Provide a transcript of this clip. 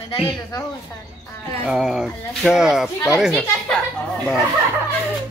Darle los ojos a cada pareja. Va.